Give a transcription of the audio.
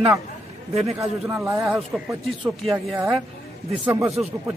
देने का योजना लाया है, उसको 2500 किया गया है। दिसंबर से उसको।